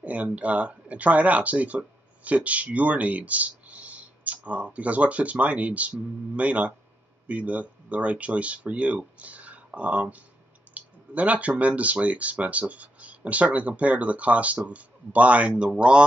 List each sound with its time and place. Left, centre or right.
0.0 s speech: centre